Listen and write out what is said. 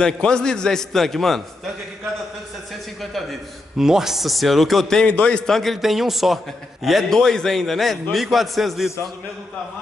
Quantos litros é esse tanque, mano? Esse tanque aqui, cada tanque 750 litros. Nossa senhora, o que eu tenho em dois tanques, ele tem em um só. E é dois ainda, né? 1.400 litros. São do mesmo tamanho.